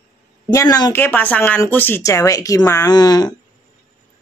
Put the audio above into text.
Nyenengke pasanganku si cewek ki mang.